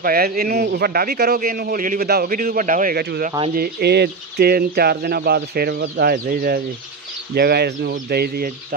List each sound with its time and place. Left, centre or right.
0.0 s a man's voice: right